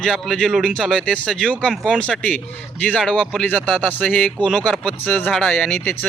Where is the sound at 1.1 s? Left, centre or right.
Centre.